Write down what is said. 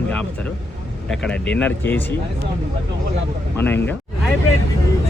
ఆపుతారు. అక్కడ డిన్నర్ చేసి మనం ఇంకా.